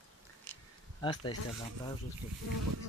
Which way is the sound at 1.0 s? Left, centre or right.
Centre.